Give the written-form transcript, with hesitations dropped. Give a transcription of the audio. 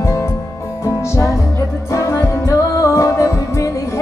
At the time I didn't know that we really.